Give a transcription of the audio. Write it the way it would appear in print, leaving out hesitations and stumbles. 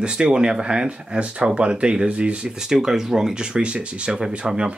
The Stihl, on the other hand, as told by the dealers, is if the Stihl goes wrong, it just resets itself every time you unplug.